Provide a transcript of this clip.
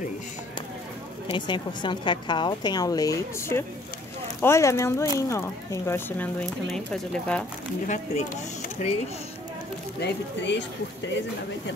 Tem 100% cacau, tem ao leite. Olha, amendoim, ó. Quem gosta de amendoim também pode levar. Vou levar 3. 3. Leve 3 por R$ 13,99.